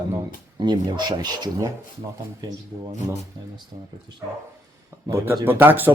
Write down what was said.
No. Nie miał sześciu, nie? No tam 5 było, nie? No. Na jedną stronę praktycznie. No i będzie Bo tak.